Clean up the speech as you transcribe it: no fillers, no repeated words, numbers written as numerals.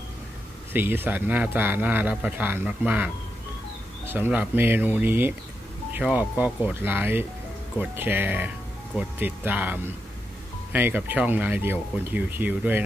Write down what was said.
สีสันหน้าตาน่ารับประทานมากๆสำหรับเมนูนี้ ชอบก็กดไลค์กดแชร์กดติดตาม ให้กับช่องนายเดี่ยวคนชิวๆด้วย